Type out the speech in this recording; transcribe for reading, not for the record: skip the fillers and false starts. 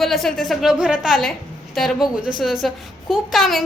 असेल ते सगळं भरत आलंय. तर बघू जसं जसं खूप काम आहे.